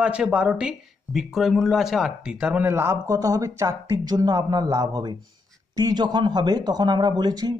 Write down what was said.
আছে 12টি, বিক্রয় মূল্য আছে 8টি, তার মানে লাভ কত হবে? 4টির জন্য আপনার লাভ হবে। টি যখন হবে তখন আমরা বলেছি।